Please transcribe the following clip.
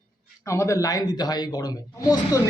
আমাদের লাইন দিতে হয় এই গরমে। সমস্ত।